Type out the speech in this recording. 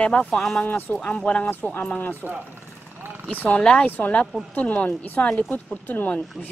I b'a fɔ an b'an ka so, an bɔra an ka so, an b'an ka so. Ils sont là, ils sont là pour tout le monde. Ils sont à l'écoute pour tout le monde.